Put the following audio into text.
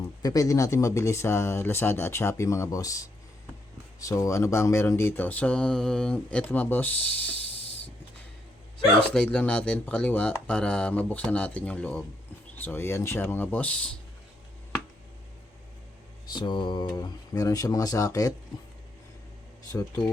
Pwede natin mabili sa Lazada at Shopee, mga boss. So ano ba ang meron dito? So eto, mga boss. So slide lang natin pakaliwa para mabuksan natin yung loob. So ayan siya, mga boss. So meron siya mga socket. So 2